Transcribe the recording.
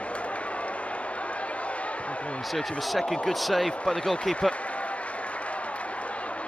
Going in search of a second good save by the goalkeeper.